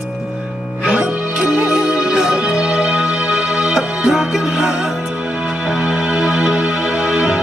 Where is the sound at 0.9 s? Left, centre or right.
Centre.